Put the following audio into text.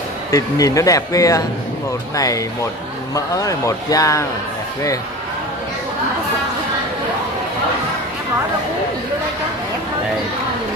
Thịt nhìn nó đẹp ghê, một này một mỡ này một da, đẹp ghê. Đây.